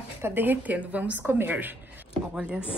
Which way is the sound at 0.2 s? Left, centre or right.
Centre.